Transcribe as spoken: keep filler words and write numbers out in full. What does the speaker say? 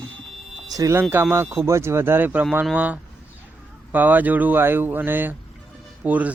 શ્રીલંકામાં ખૂબ જ વધારે પ્રમાણમાં વાવાઝોડું આવ્યું અને પૂર.